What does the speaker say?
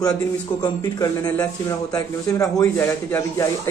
पूरा दिन में इसको कंप्लीट कर लेना है। Let's see मेरा होता है कि नहीं, वैसे मेरा हो ही जाएगा क्योंकि अभी